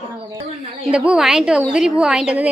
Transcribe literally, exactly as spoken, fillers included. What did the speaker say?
இந்த பூ வாங்கிட்டு, உதிரி பூ வாங்கிட்டு வந்தது.